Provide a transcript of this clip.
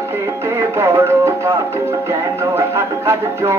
বড় বাবু যেন সাক্ষাৎ।